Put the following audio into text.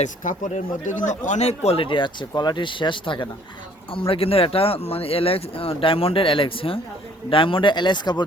কাপড়ের মধ্যে কিন্তু অনেক কোয়ালিটি আছে, কোয়ালিটির শেষ থাকে না। আমরা কিন্তু এটা মানে এলেক্স ডায়মন্ডের এলেক্স, হ্যাঁ, ডায়মন্ডের এলেক্স কাপড়।